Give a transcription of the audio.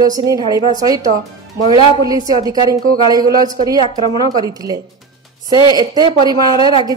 କିରୋସିନି ଢାଳିବା ସହିତ ମହିଳା ପୁଲିସ ଅଧିକାରୀଙ୍କୁ ଗାଳିଗୁଲଜ କରି ଆକ୍ରମଣ କରିଥିଲେ। ସେ ଏତେ ପରିମାଣରେ ରାଗି।